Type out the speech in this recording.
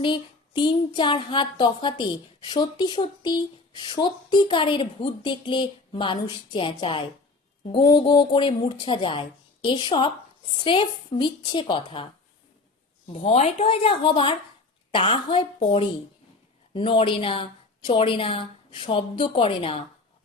3-4 হাত তফাতে সত্যি সত্যি সত্যিকারের ভূত দেখলে মানুষ চেঁচায়, গোঁ গোঁ করে মূর্ছা যায়। এসব স্রেফ মিথ্যে কথা। ভয় টয় যা হবার তা হয় পরে। নড়ে না, চড়ে না, শব্দ করে না।